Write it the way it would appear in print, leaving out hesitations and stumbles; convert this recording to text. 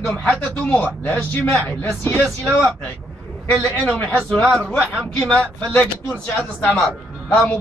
عندهم حتى طموح لا اجتماعي لا سياسي لا واقعي، الا انهم يحسوا نهار رواحهم كيما فلاق التونسي عند الاستعمار. قاموا.